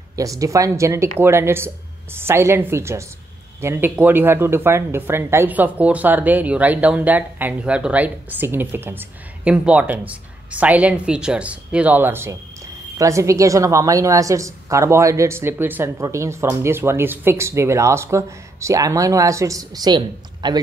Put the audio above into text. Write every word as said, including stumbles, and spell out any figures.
Yes, define genetic code and its silent features. Genetic code you have to define, different types of codes are there, you write down that and you have to write significance, importance, silent features, these all are same. Classification of amino acids, carbohydrates, lipids and proteins. From this one is fixed, they will ask. See, amino acids same, I will